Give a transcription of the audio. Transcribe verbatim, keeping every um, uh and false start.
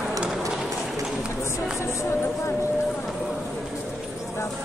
Все, все, все, давай.